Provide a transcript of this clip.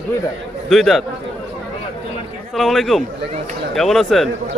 দুই দাঁত। আসসালামু আলাইকুম, কেমন আছেন?